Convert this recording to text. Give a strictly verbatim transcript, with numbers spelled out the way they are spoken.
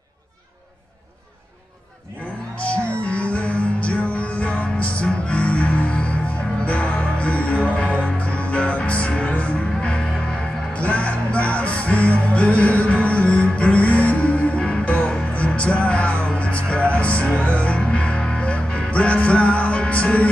Won't you lend your lungs to me? Now they are collapsing. Plant my feet, bitterly breathe of the time that's passing. A breath I'll take.